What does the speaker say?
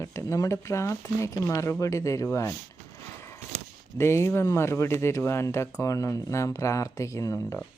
നമ്മുടെ പ്രാർത്ഥനയ്ക്ക് മറുപടി തരുവാൻ, ദൈവം മറുപടി തരുവാൻ തക്കവണ്ണം നാം പ്രാർത്ഥിക്കുന്നുണ്ടോ?